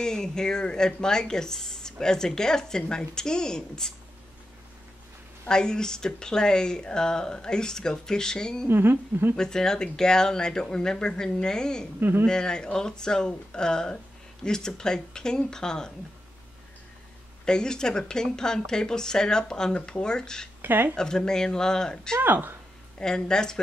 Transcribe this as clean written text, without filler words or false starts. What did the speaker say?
Here at Migis as a guest in my teens, I used to play, I used to go fishing with another gal, and I don't remember her name. And then I also used to play ping pong. They used to have a ping pong table set up on the porch of the main lodge. Oh. And that's where